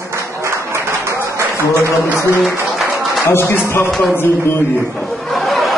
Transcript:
Շնորհակալություն, աչքից թախտած ձեր դուր եկավ։